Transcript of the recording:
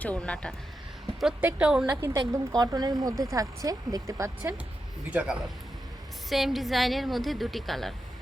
ওড়নাটা, প্রত্যেকটা ওড়না কিন্তু একদম কটনের মধ্যে থাকছে, দেখতে পাচ্ছেন। দুইটা কালার। সেম ডিজাইনের মধ্যে দুটি কালার।